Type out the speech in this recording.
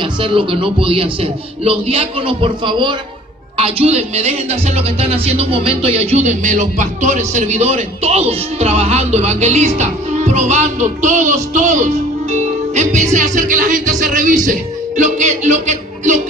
Hacer lo que no podía hacer. Los diáconos, por favor, ayúdenme, dejen de hacer lo que están haciendo un momento y ayúdenme. Los pastores, servidores, todos trabajando, evangelistas, probando, todos, todos. Empiecen a hacer que la gente se revise. Lo que